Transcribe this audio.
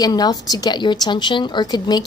Enough to get your attention or could make